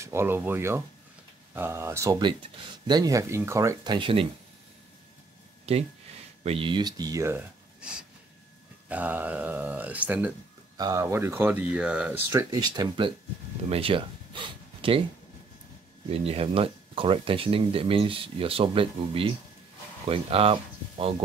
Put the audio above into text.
All over your saw blade. Then you have incorrect tensioning. Okay, when you use the standard, what do you call the straight edge template to measure. Okay, when you have not correct tensioning, that means your saw blade will be going up or